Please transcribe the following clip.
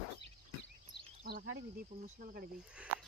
వాళ్ళ కాడికి దీపం ముసలి కాడికి.